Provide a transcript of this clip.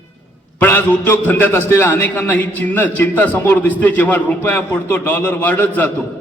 पण आज उद्योगधंद्यात असलेल्या अनेकांना ही चिंता समोर दिसते. जेव्हा रुपया पडतो, डॉलर वाढत जातो.